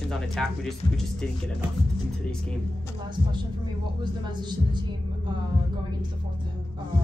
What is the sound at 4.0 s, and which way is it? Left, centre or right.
Speech, centre.